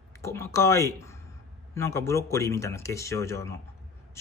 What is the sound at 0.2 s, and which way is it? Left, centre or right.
Speech, centre.